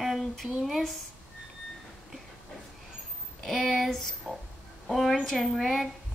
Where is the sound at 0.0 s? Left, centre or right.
Centre.